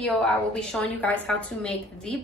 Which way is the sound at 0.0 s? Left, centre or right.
Centre.